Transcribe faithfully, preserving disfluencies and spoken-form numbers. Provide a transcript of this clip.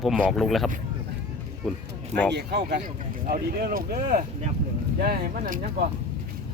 ผมหมอกลงแล้วครับ คุณหมอก เข้ากัน เอาดีเด้อลูกเด้อ อย่าให้มันนั่นยังก่อน